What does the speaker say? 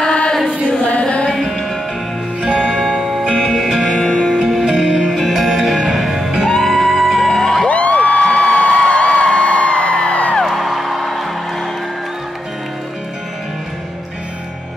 If you let her.